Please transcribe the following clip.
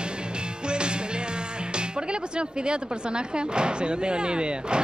¿Por qué le pusieron Fideo a tu personaje? No sé, no tengo ni idea.